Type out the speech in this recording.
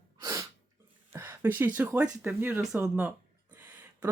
Пишіть, що хочете, мені вже все одно.